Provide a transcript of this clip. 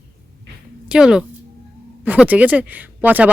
কি হলো, পচে গেছে? পচা।